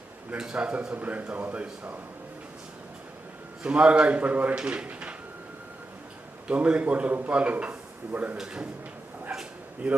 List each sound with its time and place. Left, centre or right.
0.3 s a man's voice: centre
3.6 s a man's voice: right
6.5 s a man's voice: right
7.1 s a man's voice: right
7.3 s speech: right
9.3 s dog: centre
9.8 s a man's voice: centre